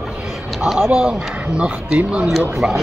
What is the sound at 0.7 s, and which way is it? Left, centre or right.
Speech, right.